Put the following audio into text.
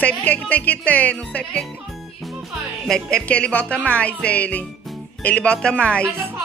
Sei porque que tem que ter, não sei porque. É porque ele bota mais, ele. Ele bota mais.